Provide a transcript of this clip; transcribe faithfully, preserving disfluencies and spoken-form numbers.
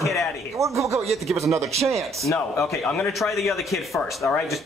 Kid out of here. Well, come on, come on, you have to give us another chance. No, okay, I'm gonna try the other kid first, all right? Just